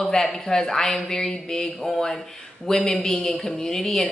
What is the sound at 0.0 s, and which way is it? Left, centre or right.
A man's voice, centre.